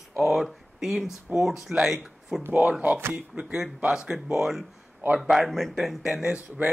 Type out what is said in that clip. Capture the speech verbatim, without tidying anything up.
Or team sports like football, hockey, cricket, basketball, or badminton, tennis, where